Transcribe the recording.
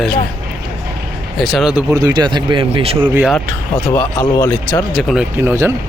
আসবে। এছাড়াও দুপুর 2টায় থাকবে এমভি সুরভি 8 অথবা আল ওয়ালিদ 4, যে কোনো একটি নৌযান।